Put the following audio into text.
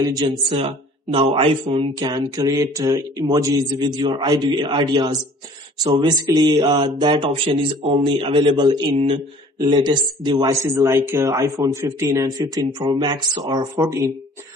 Intelligence. Now iPhone can create emojis with your ideas. So basically that option is only available in latest devices like iPhone 15 and 15 Pro Max or 14.